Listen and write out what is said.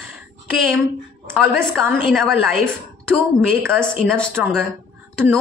Came always come in our life to make us enough stronger, to know.